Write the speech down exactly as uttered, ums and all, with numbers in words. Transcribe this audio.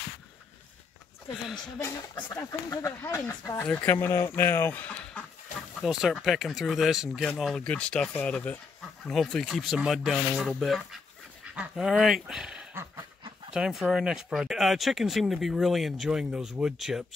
It's because I'm shoving stuff into their hiding spot. They're coming out now. They'll start pecking through this and getting all the good stuff out of it. And hopefully keeps the mud down a little bit. All right. Time for our next project. Uh, chickens seem to be really enjoying those wood chips.